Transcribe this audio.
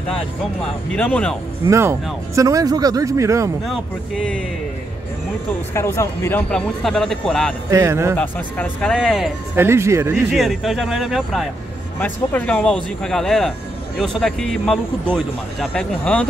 Verdade, vamos lá. Miramo não. Não. Não. Você não é jogador de Miramo? Não, porque é muito, os caras usam o Miramo pra muita tabela decorada. É, né? Rotação, esse cara é ligeiro, é ligeiro. Então já não é da minha praia. Mas se for pra jogar um LOLzinho com a galera, eu sou daqui maluco doido, mano. Já pega um random.